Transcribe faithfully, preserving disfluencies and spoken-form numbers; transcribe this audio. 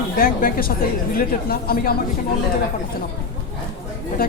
Bank ব্যাংকের সাথে related না, আমি আমাকে কেন অন্য জায়গায় পাঠাচ্ছেন আপনি? এটা।